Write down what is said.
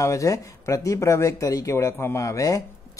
આવે છે? પ્રતિપ્રવેગ તરીકે ઓળખવામાં આવે.